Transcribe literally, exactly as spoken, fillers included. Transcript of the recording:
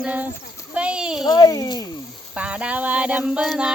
പാടവരമ്പ്.